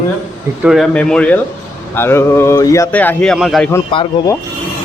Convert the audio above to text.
Victoria memorial. আৰু ইয়াতে আহি আমাৰ গাড়ীখন পাৰ্ক হ'ব।